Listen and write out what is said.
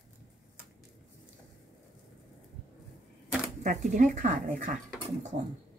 ตัดทีเดียวให้ขาดเลยค่ะคมๆ